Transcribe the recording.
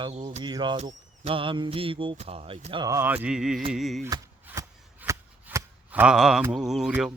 자국이라도 남기고 가야지. 아무렴.